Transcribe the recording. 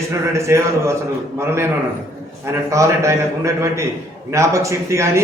చేసినటువంటి సేవలు అసలు మరలేను అన్నాడు. ఆయన టాలెంట్, ఆయనకు ఉన్నటువంటి జ్ఞాపక శక్తి కానీ.